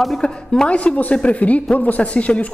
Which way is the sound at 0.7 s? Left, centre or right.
Left.